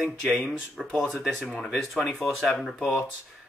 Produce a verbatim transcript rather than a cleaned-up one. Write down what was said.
Think James reported this in one of his twenty-four seven reports.